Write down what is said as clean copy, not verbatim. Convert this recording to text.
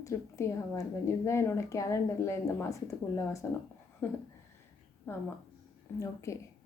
திருப்தி ஆவார்கள். இதுதான் என்னோடய கேலண்டரில் இந்த மாதத்துக்கு உள்ள வசனம். ஆமாம், ஓகே.